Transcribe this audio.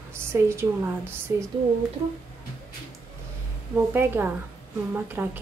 6 de um lado, 6 do outro. Vou pegar uma